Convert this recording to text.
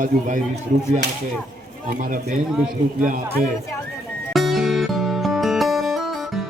રાજુભાઈ 20 રૂપિયા આપે, અમારા બેન 20 રૂપિયા આપે.